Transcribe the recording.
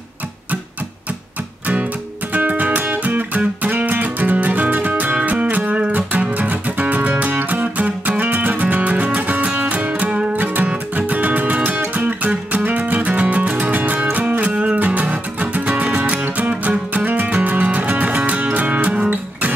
(no speech)